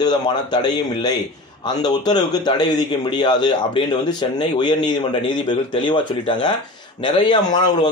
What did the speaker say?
விதமான தடையும் இல்லை, அந்த உத்தரவுக்கு தடை விதிக்க முடியாது அப்படின்னு வந்து சென்னை உயர்நீதிமன்ற நீதிபதிகள் தெளிவாக சொல்லிட்டாங்க. நிறைய மாணவர்கள்.